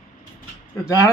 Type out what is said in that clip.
જાહેર.